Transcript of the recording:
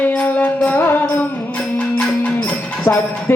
அலங்காரம் சக்தி.